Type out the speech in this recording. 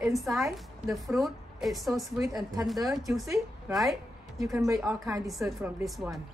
Inside, the fruit is so sweet and tender, juicy, right? You can make all kinds of dessert from this one.